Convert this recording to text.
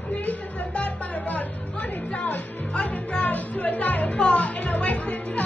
Police is a madman run, running down underground to a diet bar in a Western.